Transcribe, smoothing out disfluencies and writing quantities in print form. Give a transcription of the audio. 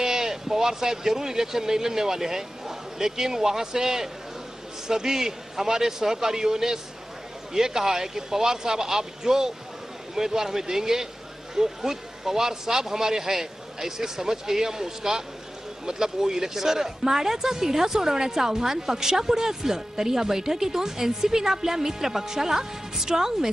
पवार साहब जरूर इलेक्शन नहीं लड़ने वाले हैं, लेकिन वहाँ से सभी हमारे सहकारियों ने ये कहा है कि पवार साहब, आप जो उम्मीदवार हमें देंगे, वो खुद पवार साहब हमारे हैं, ऐसे समझ के ही हम उसका मतलब वो इलेक्शन। म्हाडाचा तिढा सोडवण्याचं आव्हान पक्षापुढे असलं तरी या बैठकीतून एनसीपीनं आपल्या मित्र पक्षाला स्ट्रॉंग.